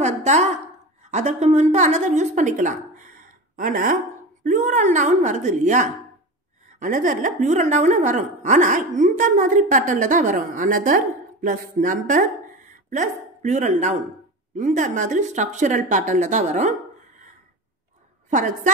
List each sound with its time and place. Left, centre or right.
0.0 s a sound: right
1.1 s a woman's voice: right
18.3 s a woman's voice: right